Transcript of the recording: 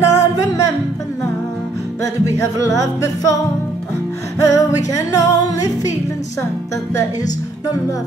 Not remember now that we have loved before. We can only feel inside that there is no love.